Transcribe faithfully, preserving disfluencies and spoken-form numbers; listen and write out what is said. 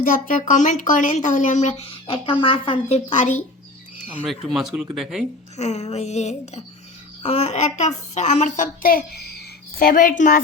যদি আপনারা কমেন্ট করেন তাহলে আমরা একটা মাছ আনতে পারি। আমরা একটু মাছগুলোকে দেখাই। হ্যাঁ, ওই যে এটা। আমার একটা আমার সবচেয়ে ফেভারিট মাছ।